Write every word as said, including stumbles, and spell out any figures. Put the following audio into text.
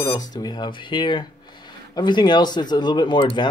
What else do we have here? Everything else is a little bit more advanced.